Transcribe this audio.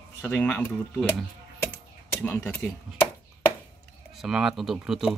Sering makan brutu ya. Cuma daging. Semangat untuk brutu.